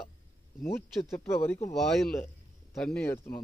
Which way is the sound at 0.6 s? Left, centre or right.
Centre.